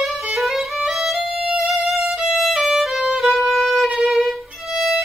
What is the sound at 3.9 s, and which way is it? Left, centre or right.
Violin, right.